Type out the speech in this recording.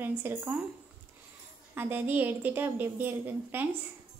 Friends இருக்கும். அதாவது எடுத்துகிட்டு அப்படி அப்படியே இருக்குங்க ஃப்ரெண்ட்ஸ்.